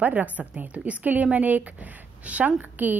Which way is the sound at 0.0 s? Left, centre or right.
Right.